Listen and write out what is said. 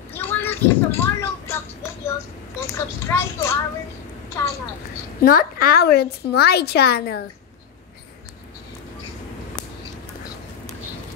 If you want to see some more Roblox videos, then subscribe to our channel. Not our, it's my channel.